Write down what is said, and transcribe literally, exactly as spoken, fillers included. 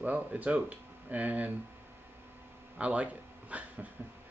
Well, it's oat, and I like it.